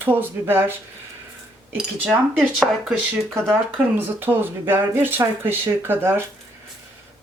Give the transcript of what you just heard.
Toz biber ekeceğim. Bir çay kaşığı kadar kırmızı toz biber, bir çay kaşığı kadar.